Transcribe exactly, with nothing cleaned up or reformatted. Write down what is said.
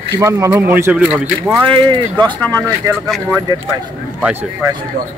কিমান মানুহ মৰিছে বুলি ভাবিছে? মই দহটা মানুহ এতিয়ালৈকে মই ডেট পাইছোঁ। পাইছে। পাইছোঁ দহটা।